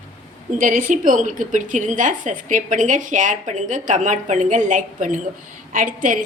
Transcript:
இந்த ரெசிபி உங்களுக்கு பிடிச்சிருந்தால் சப்ஸ்கிரைப் பண்ணுங்கள், ஷேர் பண்ணுங்கள், கமெண்ட் பண்ணுங்கள், லைக் பண்ணுங்கள். அடுத்த.